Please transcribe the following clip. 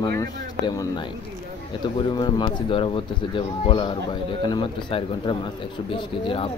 মানুষ তেমন নাই। এত পরিমাণ মাছই ধরা পড়তেছে যে বলার বাইরে। এখানে মাত্র 4 ঘন্টার মাছ 120 কেজির আপ।